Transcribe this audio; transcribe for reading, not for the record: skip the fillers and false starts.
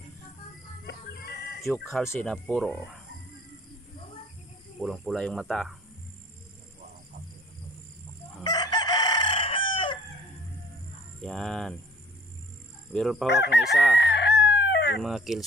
Duke Halsey na puro. Pulang-pula yung mata. Yan. Meron pa akong isa. Yung mga kills.